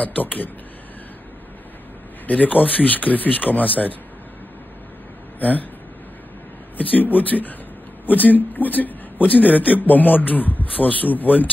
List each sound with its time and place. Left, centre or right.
0.0 s a man's voice: left
2.2 s a man's voice: left
5.4 s a man's voice: left
6.8 s a man's voice: left